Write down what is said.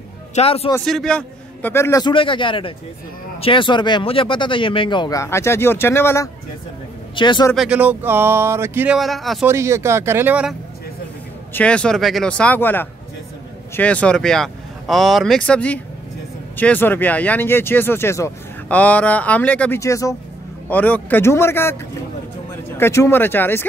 480 रुपया। तो फिर लसूड़े का क्या रेट है? 600 रुपये। मुझे पता था ये महंगा होगा। अच्छा जी, और चने वाला 600 रुपये किलो। और कीरे वाला, सॉरी ये करेले वाला 600 रुपये किलो। साग वाला 600 रुपया। और मिक्स सब्जी 600 रुपया, यानी ये 600 600। और आमले का भी 600। और कचूमर का कचूमर अचार इसका।